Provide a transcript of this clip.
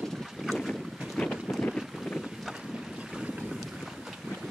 (no speech)